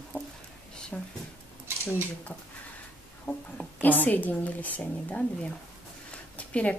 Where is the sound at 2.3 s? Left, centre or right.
Left.